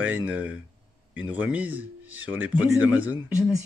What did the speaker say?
Une remise sur les produits d'Amazon?